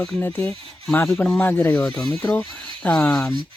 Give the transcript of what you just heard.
તે માફી પણ માગી રહ્યો હતો. મિત્રો.